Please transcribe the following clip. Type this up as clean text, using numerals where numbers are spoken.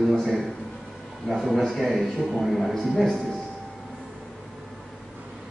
Hacer las obras que ha hecho con animales silvestres.